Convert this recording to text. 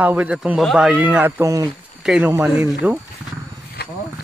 Awit atong babae nga atong kainuman nindo.